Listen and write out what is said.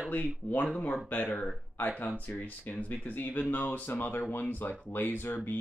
One of the more better Icon Series skins, because even though some other ones like Laserbeak